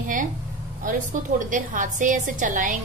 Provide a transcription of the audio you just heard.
हैं और इसको थोड़ी देर हाथ से ऐसे चलाएंगे।